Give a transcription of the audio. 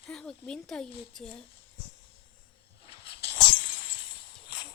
Heh, bak beni takip et ya.